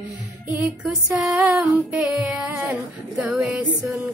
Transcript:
Iku sampean gawe sun.